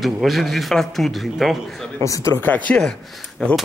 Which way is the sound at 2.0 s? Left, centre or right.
Left.